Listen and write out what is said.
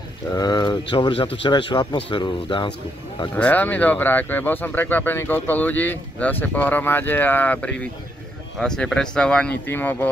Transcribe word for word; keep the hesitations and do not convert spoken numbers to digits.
E, čo hovoríš na tú včerajšiu atmosféru v Dánsku? Ako Veľmi dobrá, ako je, bol som prekvapený, koľko ľudí zase pohromade a pri vlastne predstavovaní tímov bolo.